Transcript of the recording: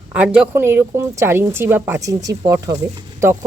আর যখন এরকম 4 ইঞ্চি বা 5 ইঞ্চি পট হবে তখন।